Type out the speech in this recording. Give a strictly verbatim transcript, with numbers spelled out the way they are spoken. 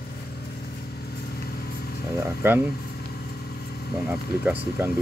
Saya akan mengaplikasikan dulu.